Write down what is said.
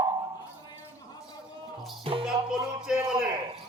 ఇంకా కొలువు చేయవలే.